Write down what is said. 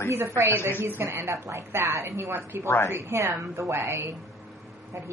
He's afraid that he's going to end up like that, and he wants people to treat him the way that he